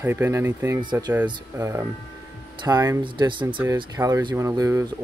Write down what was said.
Type in anything such as times, distances, calories you want to lose,